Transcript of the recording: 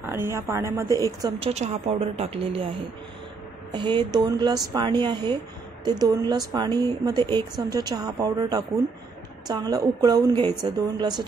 आणि या पाण्यामध्ये 1 चमचा चहा पावडर टाकलेली आहे. हे 2 ग्लास पाणी आहे, ते 2 ग्लास पाणीमध्ये 1 चमचा चहा पावडर टाकून चांगलं उकळवून घ्यायचं. 2 ग्लास.